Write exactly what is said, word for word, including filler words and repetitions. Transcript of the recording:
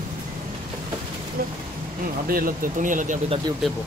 ம் அப்படியே எல்லாத்தையும் துணி எல்லாத்தையும் அப்படியே தட்டி விட்டே போ.